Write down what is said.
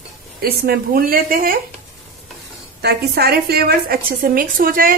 इसमें भून लेते हैं ताकि सारे फ्लेवर्स अच्छे से मिक्स हो जाएं।